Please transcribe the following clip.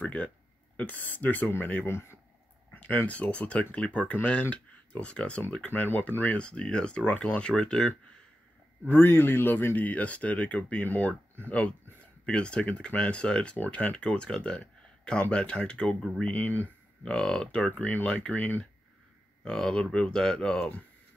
Forget. There's so many of them. And it's also technically part command. It's also got some of the command weaponry. It has the rocket launcher right there. Really loving the aesthetic of being more of, because it's taking the command side, it's more tactical. It's got that combat tactical green, dark green, light green, a little bit of that.